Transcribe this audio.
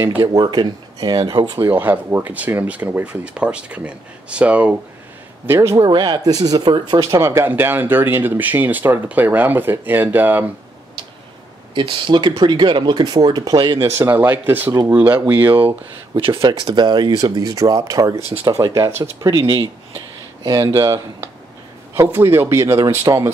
To get working, and hopefully I'll have it working soon. I'm just going to wait for these parts to come in. So there's where we're at. This is the first time I've gotten down and dirty into the machine and started to play around with it, and it's looking pretty good. I'm looking forward to playing this, and I like this little roulette wheel, which affects the values of these drop targets and stuff like that. So it's pretty neat, and hopefully there'll be another installment.